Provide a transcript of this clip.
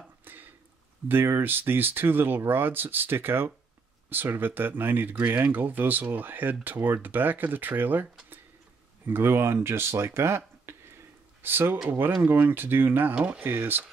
There's these two little rods that stick out sort of at that 90-degree angle. Those will head toward the back of the trailer and glue on just like that. So what I'm going to do now is